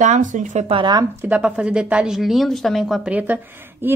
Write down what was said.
Tá? Não sei onde foi parar, que dá pra fazer detalhes lindos também com a preta. E